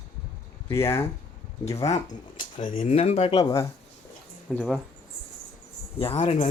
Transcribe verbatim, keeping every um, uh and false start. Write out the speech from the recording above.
பிரியா, இங்கே வா. அது என்னன்னு பார்க்கலாம், வா, கொஞ்சம் வா. யார்?